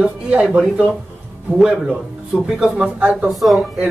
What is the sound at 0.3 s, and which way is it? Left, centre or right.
Speech, centre.